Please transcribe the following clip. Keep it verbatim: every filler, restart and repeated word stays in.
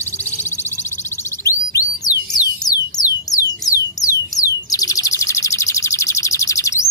(no speech)